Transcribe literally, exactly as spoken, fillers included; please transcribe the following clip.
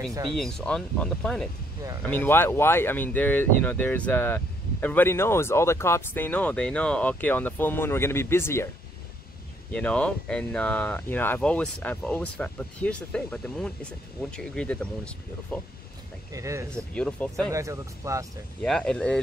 Beings on on the planet. Yeah. I mean, why? Why? I mean, there, you know, there's uh, everybody knows, all the cops, they know, they know. Okay, on the full moon we're gonna be busier, you know. And uh, you know, I've always, I've always found. But here's the thing. But the moon isn't. Wouldn't you agree that the moon is beautiful? Like, It is. It's a beautiful thing. Sometimes it looks plastic. Yeah, it, it.